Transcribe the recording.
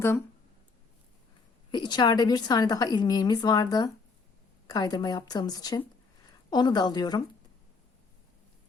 Ve içeride bir tane daha ilmeğimiz vardı. Kaydırma yaptığımız için. Onu da alıyorum.